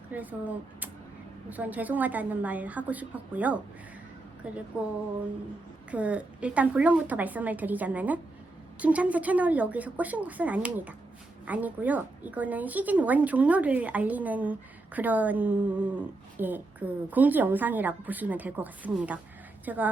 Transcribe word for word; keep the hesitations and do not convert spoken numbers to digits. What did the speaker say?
그래서 우선 죄송하다는 말 하고 싶었고요. 그리고 그 일단 본론부터 말씀을 드리자면은 김참새 채널이 여기서 끝인 것은 아닙니다. 아니고요. 이거는 시즌 일 종료를 알리는 그런 예, 그 공지 영상이라고 보시면 될 것 같습니다. 제가.